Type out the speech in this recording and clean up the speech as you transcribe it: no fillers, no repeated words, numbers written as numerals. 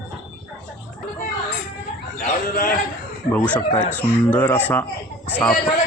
बघू शकताय, सुंदर असा साप.